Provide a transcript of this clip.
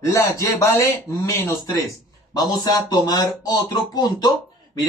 La Y vale menos 3. Vamos a tomar otro punto. Miren.